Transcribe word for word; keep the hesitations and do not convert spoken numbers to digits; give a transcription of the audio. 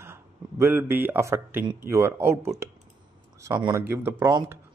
will be affecting your output. So I'm gonna give the prompt.